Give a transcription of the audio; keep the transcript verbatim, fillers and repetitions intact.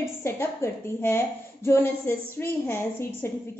Setup करती है जो नेसेसरी हैं सीड सर्टिफिकेशन।